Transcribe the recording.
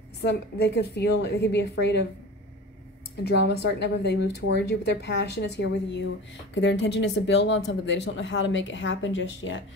They could feel, they could be afraid of drama starting up if they move towards you, but their passion is here with you because their intention is to build on something, but they just don't know how to make it happen just yet.